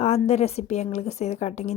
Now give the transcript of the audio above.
அந்த ரெசிபி எங்களுக்கு செய்து காட்டுங்க.